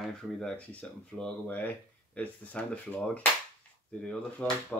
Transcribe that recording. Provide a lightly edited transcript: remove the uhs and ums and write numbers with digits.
For me to actually sit and vlog away. It's the time to vlog, to do all the vlogs, but.